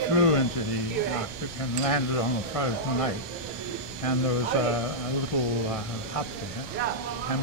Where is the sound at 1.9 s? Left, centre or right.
Left.